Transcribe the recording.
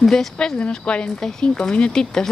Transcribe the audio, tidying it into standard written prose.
Después de unos 45 minutitos.